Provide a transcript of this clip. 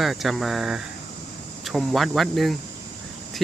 จะมา ชมวัดวัดหนึ่ง